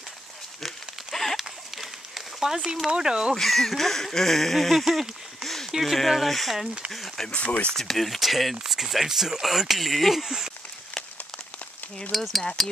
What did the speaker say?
Quasimodo. Here to build our tent. I'm forced to build tents because I'm so ugly. Here goes Matthew.